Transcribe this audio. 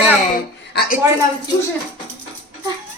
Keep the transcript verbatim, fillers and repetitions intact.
হ্যাঁ। আর পরে না। চুষে।